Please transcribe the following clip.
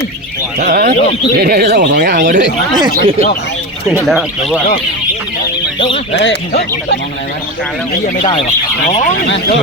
เดี๋ยวต้องสองอย่างก่อนด้วย เฮ้ย มองอะไรวะ ไอ้เหี้ยไม่ได้หรอ